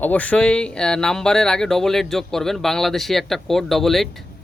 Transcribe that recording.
অবশ্যই নাম্বারের আগে 88 যোগ করবেন, বাংলাদেশি একটা কোড 88।